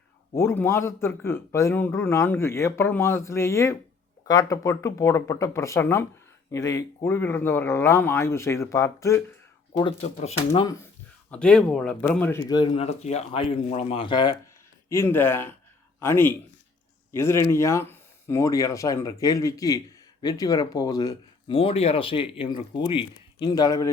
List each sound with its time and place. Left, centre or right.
0.3 s speech: centre; by 10.7 s left
11.3 s speech: centre